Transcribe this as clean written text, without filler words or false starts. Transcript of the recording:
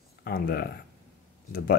On the button.